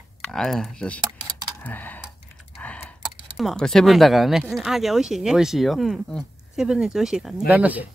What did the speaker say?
あ、そうそう。これセブンだからね。うん、あ、じゃあ美味しいね。美味しいよ。うん。セブンのやつ美味しいからね。旦那。